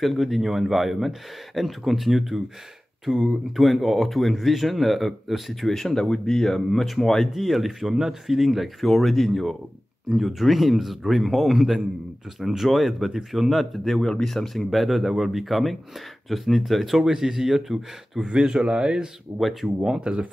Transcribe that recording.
Feel good in your environment, and to continue to envision a situation that would be much more ideal. If you're not feeling like, if you're already in your dream home, then just enjoy it. But if you're not, there will be something better that will be coming. Just need to, it's always easier to visualize what you want as a